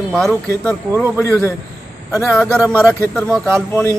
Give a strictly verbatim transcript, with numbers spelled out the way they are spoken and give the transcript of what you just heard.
મારું ખેતર કોરું પડ્યું છે અને અગર અમારા ખેતરમાં કાલપોણી.